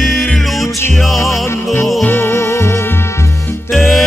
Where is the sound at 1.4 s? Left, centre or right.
Left.